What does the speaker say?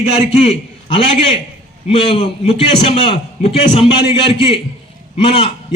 గారికి, అలాగే ముఖేష్ అంబానీ గారికి, మన.